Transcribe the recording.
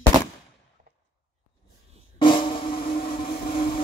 (no speech)